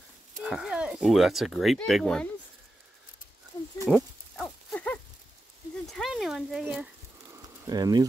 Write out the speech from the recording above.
Ooh, that's a great big one. Oh. Oh. There's tiny ones right here. And these